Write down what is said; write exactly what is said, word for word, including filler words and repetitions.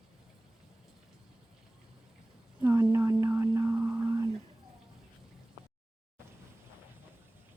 นอนนอนนอนนอน